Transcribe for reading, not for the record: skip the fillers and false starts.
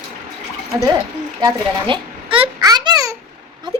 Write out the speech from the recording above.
അത് രാത്രി തരാമേ. അത്.